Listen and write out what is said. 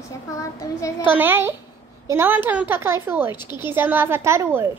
Você falar tão exagerado. Tô nem aí. E não entra no Toca Life World, que quiser no Avatar World.